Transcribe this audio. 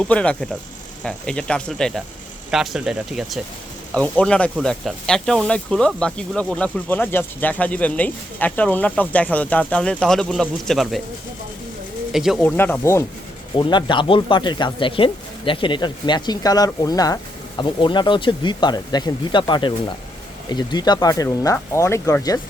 উপরে রাখো এটা। হ্যাঁ, এই যে টার্সেলটা, এটা টার্সেলটা, এটা ঠিক আছে। এবং ওড়নাটা খুলো, একটা একটা ওড়নায় খুলো, বাকিগুলো ওড়না খুলবো না, জাস্ট দেখা দিবে এমনি। একটার ওড়নার টপ দেখা যাবে, তাহলে বোনরা বুঝতে পারবে। এই যে ওড়নাটা বোন, ওড়না ডাবল পার্টের কাজ দেখেন, দেখেন এটার ম্যাচিং কালার ওড়না, এবং ওড়নাটা হচ্ছে দুই পার্টের, দেখেন দুইটা পার্টের ওড়না, এই যে দুইটা পার্টের ওড়না, অনেক গর্জিয়াস।